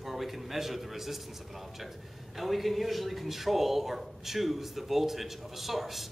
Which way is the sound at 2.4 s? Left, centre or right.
Centre.